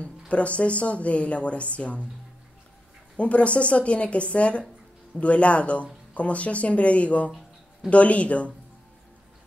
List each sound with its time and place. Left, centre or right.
0.0 s speech: left
3.2 s speech: left